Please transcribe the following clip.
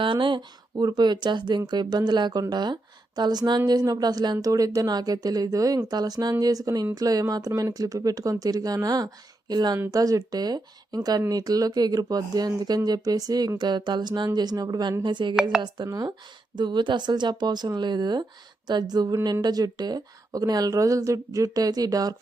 ఊడిపోయి వచ్చేస్తుంది, ఇంకా ఇబ్బంది లేకుండా. తలస్నానం చేసినప్పుడు అసలు ఎంత ఊడిద్దో నాకే తెలీదు. ఇంక తలస్నానం చేసుకుని ఇంట్లో ఏమాత్రమైన క్లిప్ పెట్టుకొని తిరిగానా ఇల్లంతా జుట్టే, ఇంకా అన్నిటిలోకి ఎగిరిపోద్ది. అందుకని చెప్పేసి ఇంకా తలస్నానం చేసినప్పుడు వెంటనే సేగేసేస్తాను. దువ్వుతే అసలు చెప్పవసరం లేదు, దువ్వు నిండా జుట్టే. ఒక నెల రోజుల జుట్టు అయితే ఈ డార్క్.